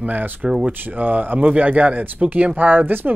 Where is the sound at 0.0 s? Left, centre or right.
Right.